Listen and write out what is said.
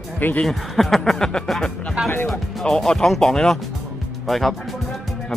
จริงๆ เอาท้องป่องเลยเนาะ ไปครับ